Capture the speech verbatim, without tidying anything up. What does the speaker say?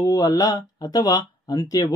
ಅಲ್ಲ ಅಥವಾ ಅಂತ್ಯವೂ.